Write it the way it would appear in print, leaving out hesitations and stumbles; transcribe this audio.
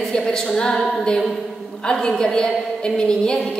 Personal de alguien que había en mi niñez y que